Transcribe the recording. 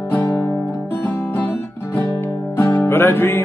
But I dream.